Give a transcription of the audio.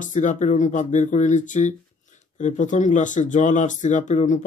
সিরাপের অনুপাত বের করে নিচ্ছি। তাহলে প্রথম গ্লাসে জল আর সিরাপের অনুপাত।